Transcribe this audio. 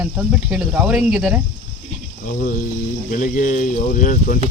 ಅಂತಂದ್ಬಿಟ್ಟು ಹೇಳಿದ್ರು. ಅವ್ರು ಹೆಂಗಿದ್ದಾರೆ? ಅವರು ಈ ಬೆಳಿಗ್ಗೆ ಅವ್ರು ಹೇಳಿ 20.